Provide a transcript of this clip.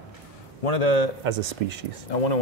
One of the As a species. I want to